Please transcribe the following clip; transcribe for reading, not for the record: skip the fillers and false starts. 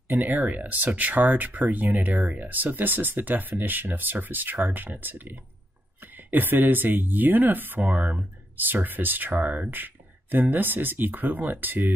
an area, so charge per unit area. So this is the definition of surface charge density. If it is a uniform surface charge, then this is equivalent to